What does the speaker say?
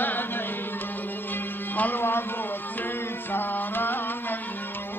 नहीं। हलवा को चारा नहीं।